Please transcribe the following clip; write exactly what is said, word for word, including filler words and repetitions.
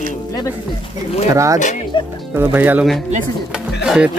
राज, तो भैया लोग हैं।